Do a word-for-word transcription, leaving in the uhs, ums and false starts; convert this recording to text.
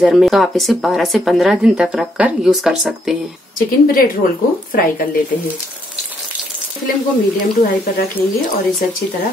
में तो आप इसे बारह से पंद्रह दिन तक रखकर यूज कर सकते हैं। Chicken bread roll को फ्राई कर लेते हैं। फ्लेम को medium to high पर रखेंगे और इसे अच्छी तरह।